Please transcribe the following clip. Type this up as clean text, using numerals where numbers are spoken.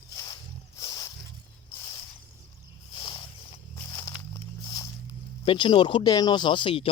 เป็นโฉนดคุดแดงนส4จ.